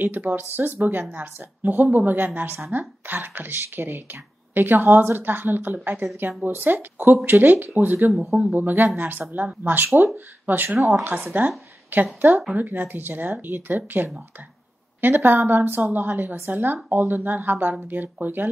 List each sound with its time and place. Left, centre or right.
0.0 s a woman's voice: right
8.1 s speech: centre
8.5 s a woman's voice: right